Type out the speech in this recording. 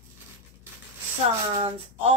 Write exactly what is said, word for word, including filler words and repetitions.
Sons, all.